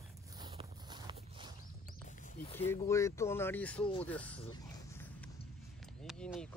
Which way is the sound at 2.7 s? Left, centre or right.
Centre.